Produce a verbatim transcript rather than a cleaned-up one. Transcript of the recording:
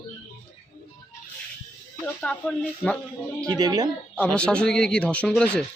কাপড় নিয়ে কি দেখলেন? আপনার শাশুড়িকে কি ধর্ষণ করেছে?